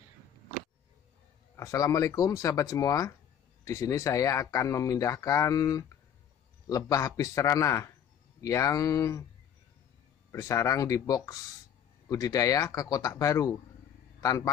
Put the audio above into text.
Assalamualaikum sahabat semua. Di sini saya akan memindahkan lebah Apis cerana yang bersarang di box budidaya ke kotak baru tanpa